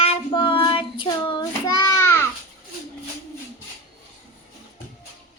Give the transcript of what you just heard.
5, 6, 7.